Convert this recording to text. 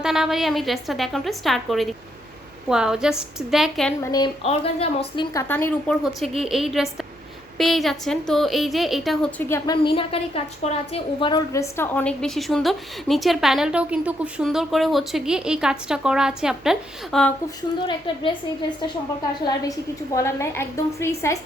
না বাড়িয়ে আমি ড্রেসটা দেখানোটা স্টার্ট করে দিই। ওয়াও, জাস্ট দেখেন, মানে অর্গানজা মসলিন কাতানের উপর হচ্ছে গিয়ে এই ড্রেসটা পেয়ে যাচ্ছেন। তো এই যে এটা হচ্ছে গিয়ে আপনার মিনাকারি কাজ করা আছে। ওভারঅল ড্রেসটা অনেক বেশি সুন্দর। নিচের প্যানেলটাও কিন্তু খুব সুন্দর করে হচ্ছে গিয়ে এই কাজটা করা আছে আপনার। খুব সুন্দর একটা ড্রেস। এই ড্রেসটা সম্পর্কে আসলে আর বেশি কিছু বলার নাই, একদম ফ্রি সাইজ।